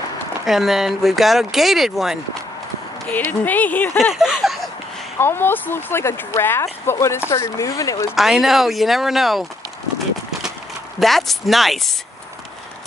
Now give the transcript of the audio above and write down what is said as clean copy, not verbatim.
And then we've got a gated one. Gated paint. Almost looks like a giraffe, but when it started moving, it was gated. I know, you never know. That's nice.